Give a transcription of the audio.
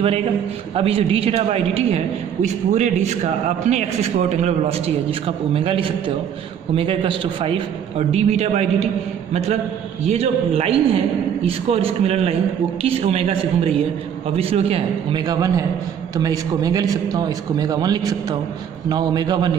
बनेगा। अब ये जो d theta by dt है वो इस पूरे डिस्क का अपने एक्सिस के about angular velocity है, जिसका आप ओमेगा लिख सकते हो, omega equals to 5 और d beta by dt, मतलब ये जो लाइन है इसको और इसकी मिलन लाइन वो किस ओमेगा से घूम रही है, ऑब्वियसली वो क्या है, ओमेगा 1 है, तो मैं इसको ओमेगा लिख सकता हूँ, इसको ओमेगा 1 लिख सकता हूँ। Now omega 1।